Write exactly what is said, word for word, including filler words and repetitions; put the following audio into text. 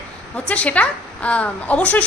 হচ্ছে সেটা অবশ্যই।